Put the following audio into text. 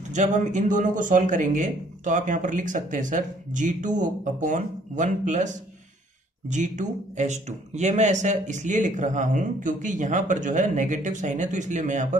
जब हम इन दोनों को सॉल्व करेंगे तो आप यहाँ पर लिख सकते हैं sir G2 upon 1 plus G2 S2। ये मैं ऐसा इसलिए लिख रहा हूं क्योंकि यहाँ पर जो है नेगेटिव साइन है, तो इसलिए मैं यहाँ पर।